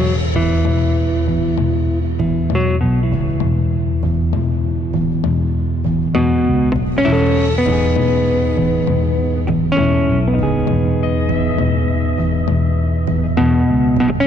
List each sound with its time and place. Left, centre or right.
6.1 s music: centre
9.7 s music: centre
13.4 s music: centre